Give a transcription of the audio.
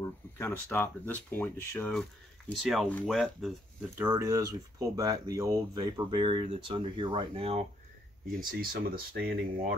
We've kind of stopped at this point to show, you see how wet the dirt is. We've pulled back the old vapor barrier that's under here right now. You can see some of the standing water.